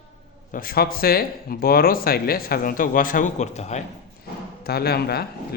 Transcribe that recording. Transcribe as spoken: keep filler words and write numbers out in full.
তো সবচেয়ে বড় চাইলে সাধারণত গসাগু করতে হয়। তাহলে আমরা।